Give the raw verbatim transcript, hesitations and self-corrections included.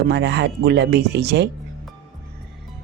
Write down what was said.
તમારા હાથ ગુલાબી થઈ જાય.